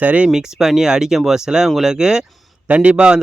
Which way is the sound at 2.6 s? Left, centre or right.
Right.